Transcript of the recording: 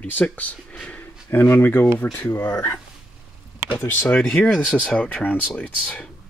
36. And when we go over to our other side here, this is how it translates.